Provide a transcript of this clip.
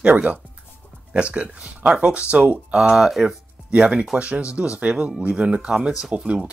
There we go. That's good. All right, folks. So if you have any questions, do us a favor, leave it in the comments. Hopefully we